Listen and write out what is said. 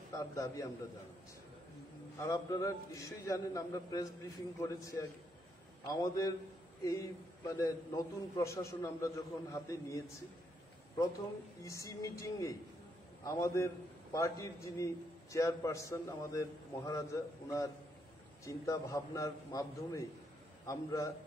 তার দাবি আমরা জানাচ্ছি। আর আপনারা নিশ্চয়ই জানেন, আমরা প্রেস ব্রিফিং করেছি আগে। আমাদের এই মানে নতুন প্রশাসন আমরা যখন হাতে নিয়েছি, প্রথম ইসি মিটিংয়েই আমাদের পার্টির যিনি চেয়ারপারসন, আমাদের মহারাজা, ওনার চিন্তা ভাবনার মাধ্যমে আমরা